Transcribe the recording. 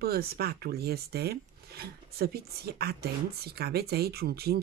Sfatul este să fiți atenți că aveți aici un 5.